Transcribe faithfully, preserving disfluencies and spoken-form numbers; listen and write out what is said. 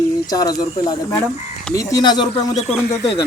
चार हजार रुपये लागत. मॅडम. मी तीन हजार रुपयामध्ये करून देतोय.